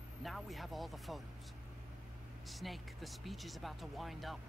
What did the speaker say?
Now we have all the photos. Snake, the speech is about to wind up.